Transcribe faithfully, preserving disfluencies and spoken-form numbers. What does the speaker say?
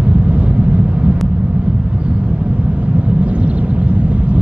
(no speech)